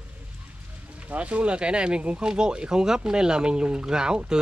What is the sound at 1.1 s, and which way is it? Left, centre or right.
Speech, right.